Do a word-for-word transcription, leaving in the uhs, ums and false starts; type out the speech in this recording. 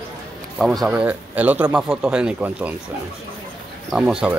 Vamos a ver. El otro es más fotogénico entonces. Vamos a ver.